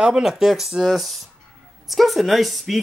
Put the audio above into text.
I'm gonna fix this. It's got some nice speaker.